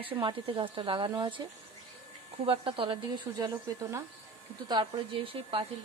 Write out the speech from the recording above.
মাটিতে গাছটা লাগানো আছে, খুব একটা তলার দিকে সূর্যালোক পেত না, কিন্তু তারপরে যে সেই পাঁচিল।